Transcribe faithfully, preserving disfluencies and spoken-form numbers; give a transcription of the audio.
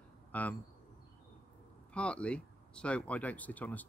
Um, partly so I don't sit on a